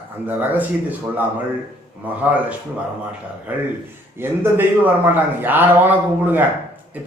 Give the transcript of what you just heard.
அந்த ரகசியத்தை சொல்லாமல் மகாலட்சுமி வரமாட்டார்கள். எந்த தெய்வம் வரமாட்டாங்க. யாரை வேணா கூப்பிடுங்க.